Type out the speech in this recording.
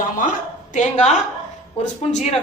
ஆமாம், தேங்காய், ஒரு ஸ்பூன் ஜீரகம்.